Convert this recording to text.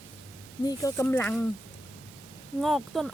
นี่ก็กำลัง งอกต้น